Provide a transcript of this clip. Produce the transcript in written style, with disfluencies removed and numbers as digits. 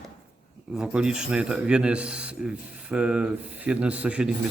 W okolicznej, w jednym z sąsiednich.